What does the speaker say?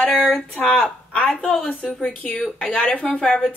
Top I thought was super cute. I got it from Forever.